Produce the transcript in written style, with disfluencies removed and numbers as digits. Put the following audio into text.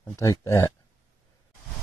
I'd take that.